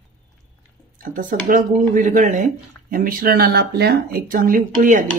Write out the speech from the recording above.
आता सगळं गूळ विरघळले, या मिश्रणाला आपल्या एक चांगली उकळी आली.